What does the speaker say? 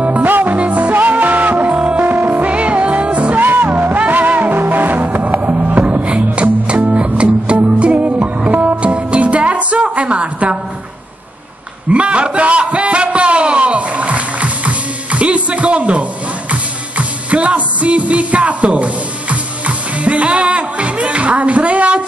Knowing it's so wrong, feeling so right. Il terzo è Marta. Marta Febbo! Il secondo classificato è Andrea.